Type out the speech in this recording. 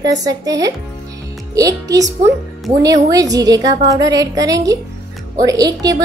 कर सकते हैं। 1 टीस्पून भुने हुए जीरे का पाउडर ऐड करेंगे और 1 टेबल